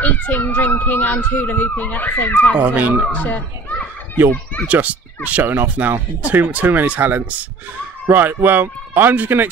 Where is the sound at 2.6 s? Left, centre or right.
Right.